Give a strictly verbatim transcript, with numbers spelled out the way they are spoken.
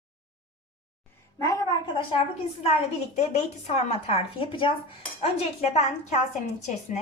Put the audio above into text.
Merhaba arkadaşlar, bugün sizlerle birlikte beyti sarma tarifi yapacağız. Öncelikle ben kasemin içerisine